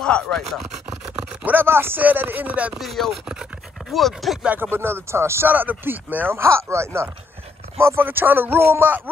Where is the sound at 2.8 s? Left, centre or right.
Centre.